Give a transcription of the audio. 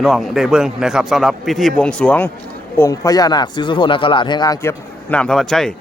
น้องได้เบิ่งนะครับสำหรับพิธีบวงสรวงองค์พญานาคศรีสุโธนาคราชแห่งอ่างเก็บน้ำธวัชชัย